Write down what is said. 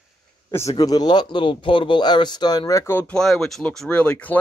This is a good little lot, little portable Aristone record player, which looks really clean.